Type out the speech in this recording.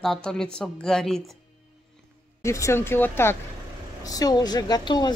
А то лицо горит. Девчонки, вот так. Все уже готово.